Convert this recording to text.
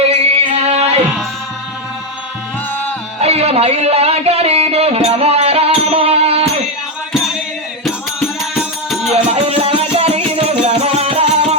అయ్యో మహిళ దేవి రామ రామ, అయ్యో మహిళ దేవి రామ రామ.